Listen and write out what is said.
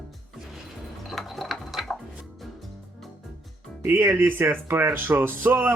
І Алісія з першого соло.